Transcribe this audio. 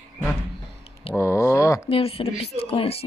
Oo. Bir sürü pislik var içinde.